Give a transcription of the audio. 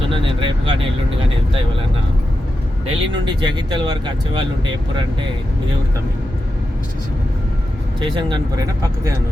నేను రేపు కానీ ఎల్లుండి కానీ వెళ్తా. ఎవరన్నా ఢిల్లీ నుండి జగిత్యాల వరకు వచ్చే వాళ్ళు ఉంటే ఎప్పుడు అంటే మీది ఎవరు తమ్మి? స్టేషన్ గన్పూరేనా పక్కకే?